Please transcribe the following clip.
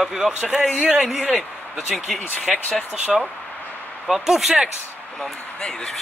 Heb je wel gezegd, hé, hierheen, hierheen. Dat je een keer iets geks zegt of zo? Van poepseks! En dan... Nee, dat is